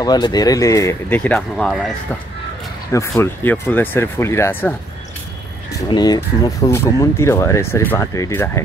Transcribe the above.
तपाईँहरूले धेरैले देखिराख्नु होला यस्तो यो फुल यसरी फुलिरहेछ। अनि म फुलको मुनतिर भएर यसरी बाटो हिँडिराखेको।